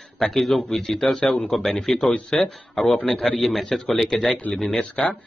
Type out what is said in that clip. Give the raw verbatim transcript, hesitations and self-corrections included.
ताकि जो विजिटर्स है उनको बेनिफिट हो इससे और वो अपने घर ये मैसेज को लेके जाए क्लीनिनेस का।